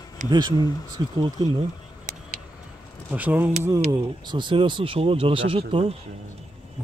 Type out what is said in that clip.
5000 скидка болот экен да. Машинаңыздын состояниясы ошого жараша да.